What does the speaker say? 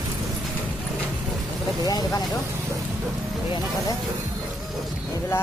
এইফালে বিৰিয়ানী দোকান, এইটো বিৰিয়ানী চলে এইবিলাক।